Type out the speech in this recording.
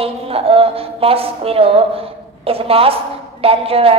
A mosquito is most dangerous.